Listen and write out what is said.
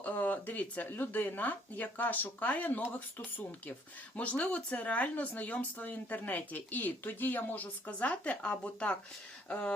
Дивіться, людина, яка шукає нових стосунків. Можливо, це реально знайомство в інтернеті. І тоді я можу сказати, або так.